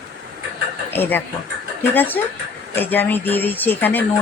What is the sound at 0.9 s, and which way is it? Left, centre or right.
Speech, centre.